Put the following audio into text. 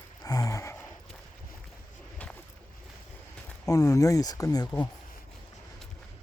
오늘은 여기서 끝내고.